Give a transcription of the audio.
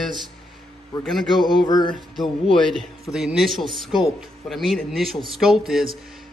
We're gonna go over the wood for the initial sculpt. What I mean initial sculpt is